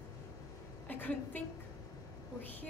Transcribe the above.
I couldn't think or hear.